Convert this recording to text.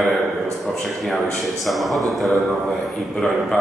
Rozpowszechniały się samochody terenowe i broń.